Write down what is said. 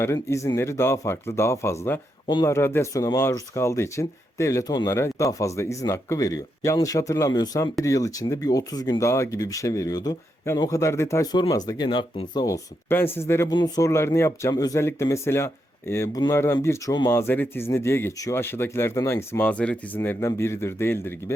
İzinleri daha farklı, daha fazla. Onlar radyasyona maruz kaldığı için devlet onlara daha fazla izin hakkı veriyor. Yanlış hatırlamıyorsam bir yıl içinde bir 30 gün daha gibi bir şey veriyordu. Yani o kadar detay sormaz da gene aklınızda olsun. Ben sizlere bunun sorularını yapacağım. Özellikle mesela bunlardan birçoğu mazeret izni diye geçiyor. Aşağıdakilerden hangisi mazeret izinlerinden biridir, değildir gibi.